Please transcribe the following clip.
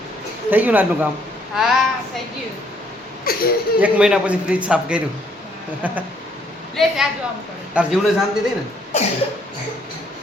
થઈ ગયું ને આજનું કામ? હા, થઈ ગયું. એક મહિના પછી ફ્રીજ સાફ કર્યું. લે, ત્યાં જો આમ કરે. તાર જીવને શાંતિ થઈ ને?